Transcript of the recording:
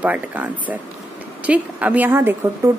Part का answer. ठीक, अब यहाँ देखो।